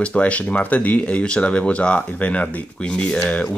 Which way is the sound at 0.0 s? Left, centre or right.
Centre.